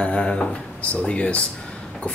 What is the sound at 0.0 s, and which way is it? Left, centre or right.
Speech, centre.